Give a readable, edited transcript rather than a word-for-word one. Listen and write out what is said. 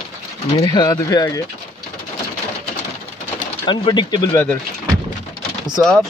मेरे हाथ पे आ गया। Unpredictable weather. सो आप।